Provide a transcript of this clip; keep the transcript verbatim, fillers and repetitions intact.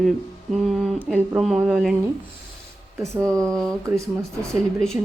एल्प्रो मॉलवाल्यांनी कसं क्रिसमसचं सेलिब्रेशन.